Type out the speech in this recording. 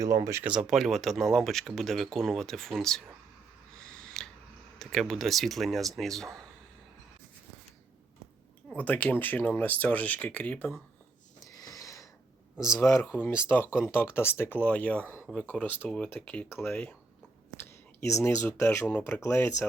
Лампочки запалювати, одна лампочка буде виконувати функцію. Таке буде освітлення знизу. Отаким чином на стяжечки кріпимо. Зверху в містах контакта стекла я використовую такий клей. І знизу теж воно приклеїться.